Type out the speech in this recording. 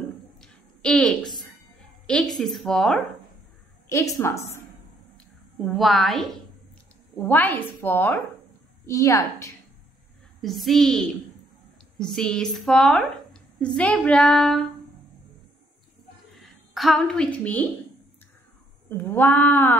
X. X is for Xmas. Y. Y is for yacht. Z. Z is for zebra. Count with me. 1.